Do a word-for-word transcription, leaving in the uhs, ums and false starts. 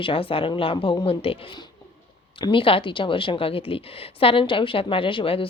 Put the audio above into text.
सारंगला भाऊ म्हणते. मी का तिच्यावर शंका घेतली? सारंगच्या आयुष्यात माझ्याशिवाय.